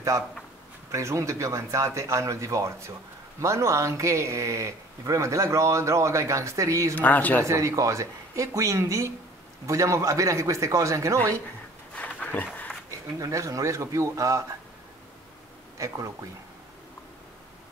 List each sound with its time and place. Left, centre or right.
0.9 s speech: right
7.0 s speech: left
7.4 s speech: right
11.9 s a sound: centre
13.2 s speech: right
15.8 s speech: right